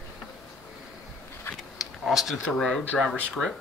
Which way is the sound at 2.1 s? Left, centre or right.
Centre.